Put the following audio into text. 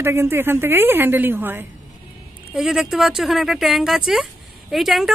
এটা কিন্তু এখান থেকেই হ্যান্ডেলিং হয়। এই যে দেখতে পাচ্ছ এখানে একটা ট্যাঙ্ক আছে, এই ট্যাঙ্কটা।